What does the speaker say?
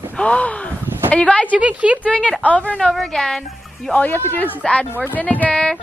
And you guys, you can keep doing it over and over again. All you have to do is just add more vinegar.